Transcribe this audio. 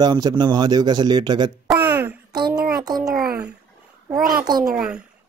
आराम से अपना वहाँ देखो कैसे लेट रखा। तेंदुआ तेंदुआ, वो रहा तेंदुआ।